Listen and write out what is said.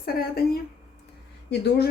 Всередині. І дуже.